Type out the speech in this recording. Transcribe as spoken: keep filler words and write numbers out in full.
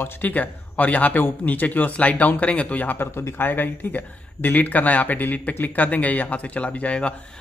ठीक है। और यहाँ पे नीचे की ओर स्लाइड डाउन करेंगे तो यहाँ पर तो दिखाएगा ही, ठीक है। डिलीट करना है, यहाँ पे डिलीट पे क्लिक कर देंगे, यहाँ से चला भी जाएगा।